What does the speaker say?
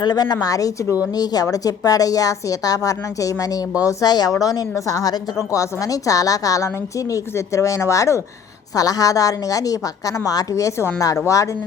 విన్న మారీచుడు, నీకెవడు చెప్పాడయ్యా సీతాపహరణం చేయమని? బహుశా ఎవడో నిన్ను సంహరించడం కోసమని చాలా కాలం నుంచి నీకు శత్రువైన వాడు సలహాదారునిగా నీ పక్కన మాటు వేసి ఉన్నాడు. వాడు.